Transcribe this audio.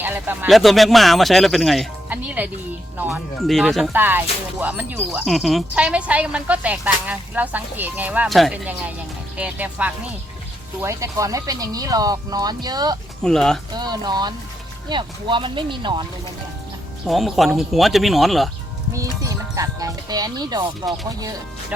อะไรประมาณ แล้วตัวแมกมาเอามาใช้แล้วเป็นไง อันนี้แหละดีหนอน ดีเลยใช่ไหม นอนมันตายเออหัวมันอยู่อ่ะ อือหือ ใช้ไม่ใช้มันก็แตกต่างไงเราสังเกตไงว่ามัน ใช่ เป็นยังไงยังไง แต่ฝักนี่สวยแต่ก่อนไม่เป็นอย่างนี้หรอกหนอนเยอะ เหรอ เออหนอน เนี่ยหัวมันไม่มีหนอนเลยนะเนี่ย อ๋อเมื่อก่อนหัวจะมีหนอนเหรอ มีสิมันกัดไง แต่อันนี้ดอกก็เยอะ